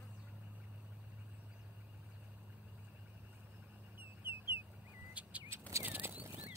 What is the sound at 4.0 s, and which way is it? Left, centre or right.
Chicken, right.